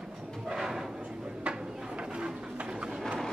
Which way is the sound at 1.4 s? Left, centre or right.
Right.